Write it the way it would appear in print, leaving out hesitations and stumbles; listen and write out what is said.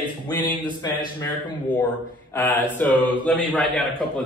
Winning the Spanish-American War. So let me write down a couple of